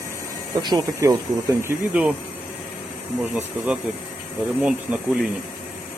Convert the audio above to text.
Так що отаке от коротеньке відео, можна сказати, ремонт на коліні.